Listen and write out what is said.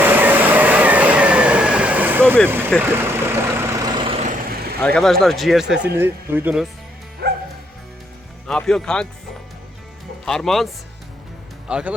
Stop it. Arkadaşlar, ciğer sesini duydunuz. Ne yapıyor kanks? Harmans. Arkadaşlar.